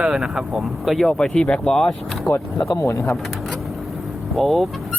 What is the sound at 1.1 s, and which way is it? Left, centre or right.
Speech, centre.